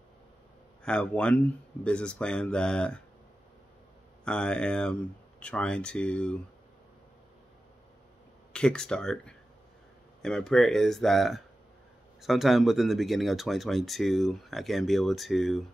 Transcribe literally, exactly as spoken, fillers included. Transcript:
I have one business plan that I am trying to kickstart. And my prayer is that sometime within the beginning of twenty twenty-two, I can be able to